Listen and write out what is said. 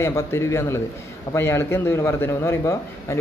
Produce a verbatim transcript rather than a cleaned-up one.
പത്ത് രൂപയാന്നുള്ളത്. അപ്പോൾ അയാൾക്ക് എന്ത് വർധനവെന്ന് പറയുമ്പോൾ അതിന്റെ.